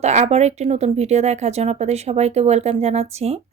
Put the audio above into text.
তো আবারও একটি নতুন ভিডিও দেখার জন্য আপনাদের সবাইকে welcome জানাচ্ছি।